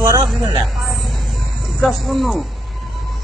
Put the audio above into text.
Suara sini lah. Gas ngono.